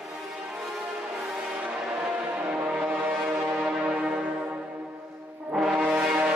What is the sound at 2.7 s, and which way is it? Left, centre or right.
Music, right.